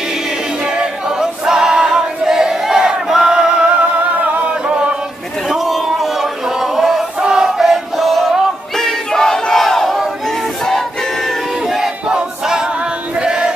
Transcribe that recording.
Con sangre de hermanos, tu glorioso pendón, tricolor se tiñe con sangre.